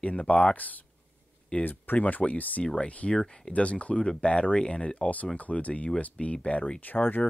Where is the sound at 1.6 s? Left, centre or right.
Left.